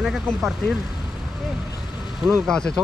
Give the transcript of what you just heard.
Tiene que compartir unos gases.